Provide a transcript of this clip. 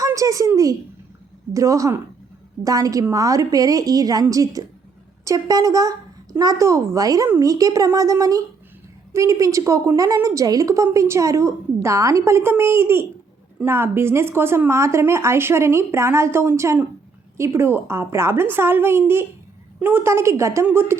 చేసింది. ద్రోహం. దానికి మారు పేరే ఈ రంజిత్. చెప్పానుగా నాతో వైరం మీకే ప్రమాదమని. వినిపించుకోకుండా నన్ను జైలుకు పంపించారు. దాని ఫలితమే ఇది. నా బిజినెస్ కోసం మాత్రమే ఐశ్వర్యని ప్రాణాలతో ఉంచాను. ఇప్పుడు ఆ ప్రాబ్లం సాల్వ్ అయింది. నువ్వు తనకి గతం గుర్తు.